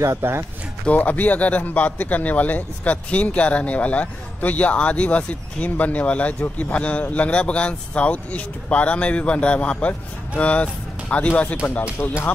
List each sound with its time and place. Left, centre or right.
0.2 s speech: right
0.9 s speech: left
12.0 s speech: left